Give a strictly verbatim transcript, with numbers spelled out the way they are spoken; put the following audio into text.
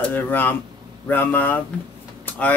The Ram Ramab.